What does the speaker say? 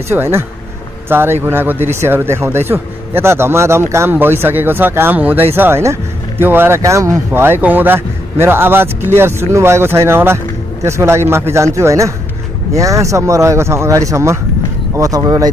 छु हैन। चारै कुनाको दृश्यहरू देखाउँदैछु। यता धमाधम काम भइसकेको छ, काम हुँदैछ हैन। त्यो भएर काम भएको हुँदा मेरो आवाज क्लियर सुन्नु भएको छैन होला, त्यसको लागि माफी चाहन्छु हैन। यहाँसम्म रहेको छ अगाडिसम्म। अब तपाईहरुलाई।